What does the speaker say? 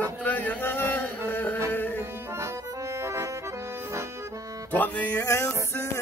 Trăiesc. Doamne, eu sunt.